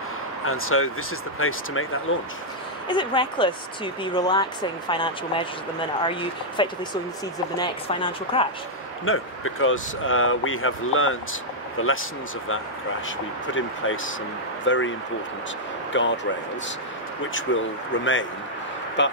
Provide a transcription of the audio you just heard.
And so this is the place to make that launch. Is it reckless to be relaxing financial measures at the minute? Are you effectively sowing the seeds of the next financial crash? No, because we have learnt the lessons of that crash. We put in place some very important guardrails, which will remain. But